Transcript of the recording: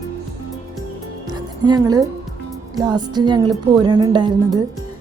അങ്ങനെ ഞങ്ങൾ ലാസ്റ്റ് ഞങ്ങൾ പോരാണ് ഉണ്ടായിരുന്നത്.